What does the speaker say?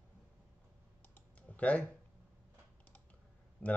Okay. And then